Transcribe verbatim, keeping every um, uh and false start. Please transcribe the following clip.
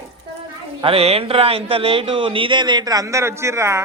అరే ఏంట్రా ఇంత లేటు? నీదే లేటు, అందరు వచ్చిర్రా.